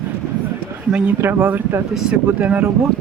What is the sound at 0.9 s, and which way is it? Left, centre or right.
Speech, right.